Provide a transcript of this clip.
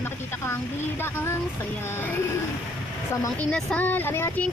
Makikita kang bida ang saya. Sa Mang Inasal, ano ating.